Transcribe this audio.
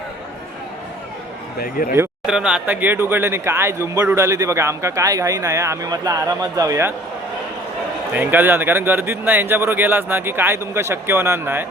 मित्रांनो, आता गेट उघडले नाही, काय झुंबड उडाली ते बघा. आमका काय घाई नाही, आम्ही म्हटलं आरामात जाऊया. यांका जाणार, कारण गर्दीत ना यांच्याबरोबर गेलाच ना की काय तुमका शक्य होणार नाही.